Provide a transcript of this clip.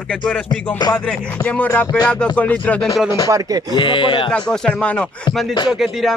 Porque tú eres mi compadre y hemos rapeado con litros dentro de un parque. No por otra cosa, hermano. Me han dicho que tira.